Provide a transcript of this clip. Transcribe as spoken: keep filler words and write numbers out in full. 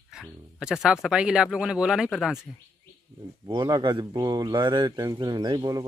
अच्छा, साफ सफाई के लिए आप लोगों ने बोला नहीं प्रधान से? बोला का जब वो ला रहे टेंशन में नहीं बोलो।